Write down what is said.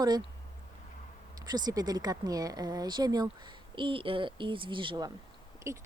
Przysypię delikatnie ziemią i zwilżyłam. I